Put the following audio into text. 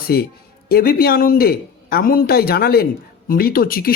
ABP আনন্দে এমনটাই জানালেন মৃত চিকিৎসক।